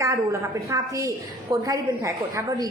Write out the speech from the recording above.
ล้าดูแล้วค่ะเป็นภาพที่คนไข้ที่เป็นแผลกดทับแล้วดี